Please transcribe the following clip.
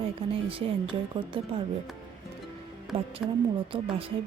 এখানে এসে এনজয় করতে পারবে। বাচ্চারা মূলত বাসায়।